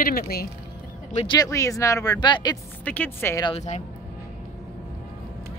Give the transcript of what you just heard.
Legitimately. Legitly is not a word, but it's the kids say it all the time.